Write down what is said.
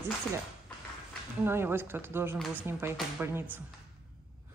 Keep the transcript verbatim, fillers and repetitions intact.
Родители. Ну и вот кто-то должен был с ним поехать в больницу.